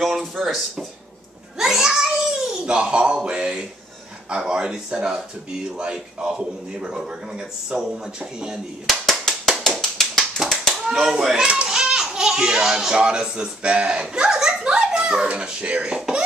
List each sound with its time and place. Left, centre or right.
0.0 s speech: centre
1.6 s a sound: centre
3.3 s a man's voice: centre
9.2 s tap: centre
10.7 s a child's voice: centre